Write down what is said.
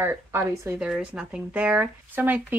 Obviously there is nothing there. So my feet.